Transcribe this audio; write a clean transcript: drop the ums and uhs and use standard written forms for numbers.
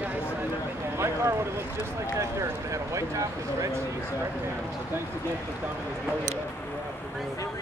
My car would have looked just like that dirt. It had a white top with red seats. So thanks again for coming. Enjoy the rest of the afternoon.